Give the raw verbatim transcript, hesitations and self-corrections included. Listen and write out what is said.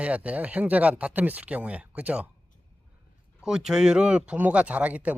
해야 돼요. 형제간 다툼 있을 경우에. 그죠? 그 조율을 부모가 잘하기 때문에.